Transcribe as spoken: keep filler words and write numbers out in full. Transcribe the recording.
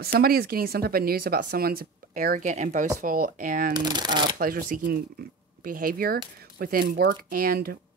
Somebody is getting some type of news about someone's arrogant and boastful and uh, pleasure-seeking behavior within work and